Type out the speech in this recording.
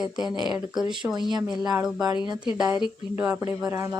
તેને એડ કરીશું. અહીંયા મેં લાળ ઉબાળી નથી, ડાયરેક્ટ ભીંડો આપણે વરાળમાં.